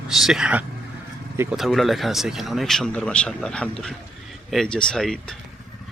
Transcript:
সিহা, এই কথাগুলো লেখা আছে এখানে, অনেক সুন্দর মাশাআল্লাহ, আলহামদুলিল্লাহ। এই যে সাইদ।